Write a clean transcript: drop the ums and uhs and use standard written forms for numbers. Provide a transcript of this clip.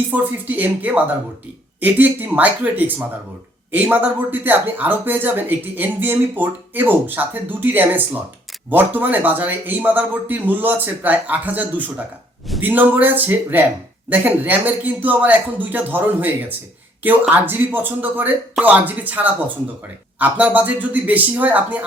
B450MK মাদারবোর্ডটি। এটি একটি micro ATX motherboard. এই মাদারবোর্ডটিতে আপনি আরও পেয়ে যাবেন একটি NVMe port এবং সাথে দুটি র্যামের স্লট। বর্তমানে বাজারে এই মাদারবোর্ডটির মূল্য আছে প্রায় 8200 টাকা। 3 নম্বরে আছে র্যাম। দেখেন, র্যামের কিন্তু আবার এখন দুইটা ধরন হয়ে গেছে। কেউ 8 জিবি পছন্দ করে, কেউ 8 জিবি ছাড়া পছন্দ করে। আপনার বাজেট যদি বেশি হয়, আপনি